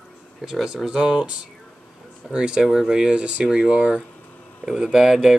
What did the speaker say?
Here's the rest of the results. I already said where everybody is. Just see where you are. It was a bad day.